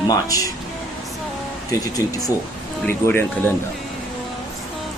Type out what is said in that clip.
March 2024 Gregorian calendar.